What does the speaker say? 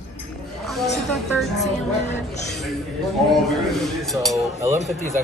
On to the third sandwich. So LM50 is